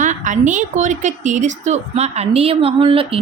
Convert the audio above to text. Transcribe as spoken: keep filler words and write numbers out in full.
మా అన్నయ్య కోరిక తీరుస్తూ మా అన్నయ్య మొహంలో.